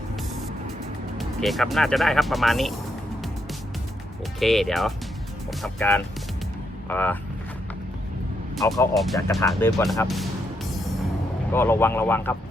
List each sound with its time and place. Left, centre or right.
0.2 s vehicle: centre
1.2 s speech: centre
4.4 s speech: centre
8.5 s speech: centre
9.5 s music: centre
11.5 s speech: centre